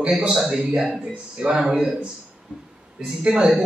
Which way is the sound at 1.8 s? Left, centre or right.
Centre.